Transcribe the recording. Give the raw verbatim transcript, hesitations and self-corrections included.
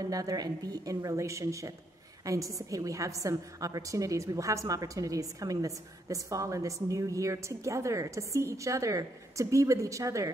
Another and be in relationship. I anticipate we have some opportunities. We will have some opportunities coming this, this fall and this new year together to see each other, to be with each other.